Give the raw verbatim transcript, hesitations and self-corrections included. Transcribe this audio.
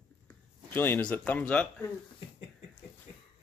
Julian, is it thumbs up?